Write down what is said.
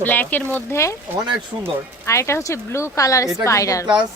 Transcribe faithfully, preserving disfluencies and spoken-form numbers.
Black এর মধ্যে অনেক সুন্দর। আর এটা হচ্ছে blue colour spider.